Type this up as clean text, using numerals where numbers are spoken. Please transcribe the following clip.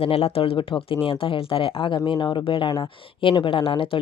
ಅದನ್ನೆಲ್ಲ ತೊಳೆದ್ಬಿಟ್ಟು ಹೋಗ್ತೀನಿ ಅಂತ ಹೇಳ್ತಾರೆ. ಆಗ ಮೀನಾ ಅವರು, ಬೇಡ ಅಣ್ಣ, ಏನು ಬೇಡ, ನಾನೇ.